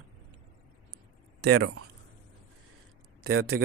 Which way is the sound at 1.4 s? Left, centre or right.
Right.